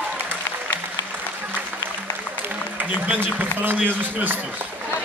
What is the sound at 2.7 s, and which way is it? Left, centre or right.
A man's voice, right.